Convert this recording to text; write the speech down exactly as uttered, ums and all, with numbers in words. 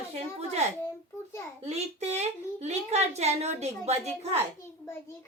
বসেন পূজায়। পূজায়। লিতে লিকার যেন ডিগবাজি খায়। ডিগবাজি।